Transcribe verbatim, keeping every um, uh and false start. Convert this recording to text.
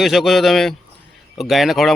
જોઈ શકો છો તમે, ગાયને ખવડાવવા.